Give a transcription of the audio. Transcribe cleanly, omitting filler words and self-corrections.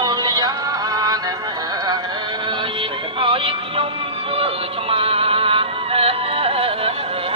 លយានអើយ ឲ្យខ្ញុំធ្វើឆ្មា។